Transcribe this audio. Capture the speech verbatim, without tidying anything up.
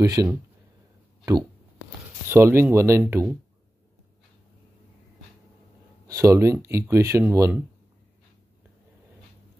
Equation two. Solving one and two, solving equation one.